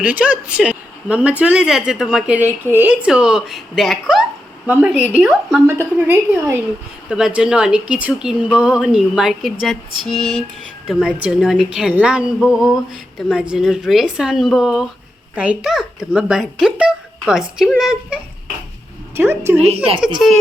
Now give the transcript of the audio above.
চলে যাচ্ছে মাম্মা, চলে যাচ্ছে তোমাকে রেখে। এই তো দেখো মাম্মা রেডি হো, মাম্মা তো কোনো রেডি হয়নি। তোমার জন্য অনেক কিছু কিনবো, নিউ মার্কেট যাচ্ছি, তোমার জন্য অনেক খেলনা আনবো, তোমার জন্য ড্রেস আনবো, তাই তো? তোমার বার্থডে তো কস্টিউম লাগবে। চলে যাচ্ছে।